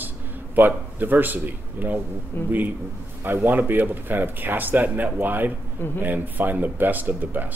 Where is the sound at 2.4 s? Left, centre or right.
Left.